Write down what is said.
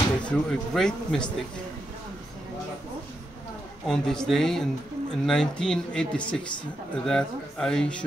through a great mistake on this day in 1986 that I